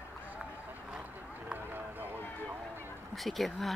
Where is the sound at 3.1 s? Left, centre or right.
Centre.